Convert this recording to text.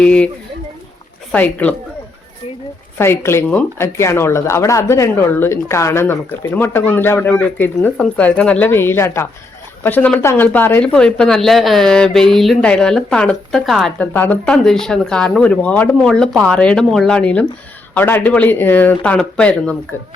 സൈക്ലിങ്ങും ഒക്കെയാണ് ഉള്ളത് അവിടെ. അത് രണ്ടും ഉള്ളു കാണാൻ നമുക്ക്. പിന്നെ മൊട്ടക്കുന്നിൽ അവിടെ ഇവിടെയൊക്കെ ഇരുന്ന് സംസാരിക്കാൻ നല്ല വെയിലാട്ടാ. പക്ഷെ നമ്മൾ തങ്ങൾപ്പാറയിൽ പോയപ്പോൾ നല്ല വെയിലുണ്ടായിരുന്നു, നല്ല തണുത്ത കാറ്റും തണുത്ത അന്തരീക്ഷമാണ്. കാരണം ഒരുപാട് മുകളിൽ പാറയുടെ മുകളിലാണെങ്കിലും അവിടെ അടിപൊളി തണുപ്പായിരുന്നു നമുക്ക്.